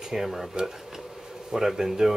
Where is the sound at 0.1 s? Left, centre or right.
Centre.